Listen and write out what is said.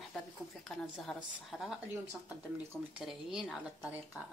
مرحبا بكم في قناة زهرة الصحراء. اليوم سنقدم لكم الكرعين على الطريقة.